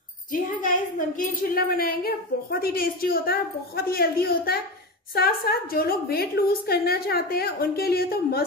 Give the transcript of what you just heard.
जी हाँ गाइस, नमकीन चिल्ला बनाएंगे। बहुत ही टेस्टी होता है, बहुत ही हेल्दी होता है। साथ साथ जो लोग वेट लूज करना चाहते हैं उनके लिए तो मस्ट।